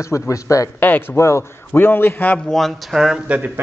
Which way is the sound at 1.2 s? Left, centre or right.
Left.